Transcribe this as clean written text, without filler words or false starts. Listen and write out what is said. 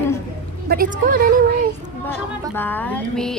But it's good anyway. But we